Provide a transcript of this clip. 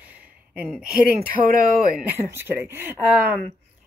And hitting Toto and I'm just kidding.